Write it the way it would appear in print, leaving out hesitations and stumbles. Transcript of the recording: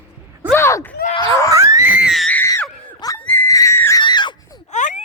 Look!